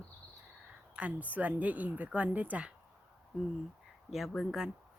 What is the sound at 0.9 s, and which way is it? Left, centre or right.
Speech, right.